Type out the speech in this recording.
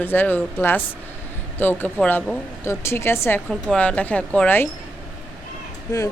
ওর class, তো ওকে পড়াবো। তো ঠিক আছে, এখন পড়ালেখা করাই।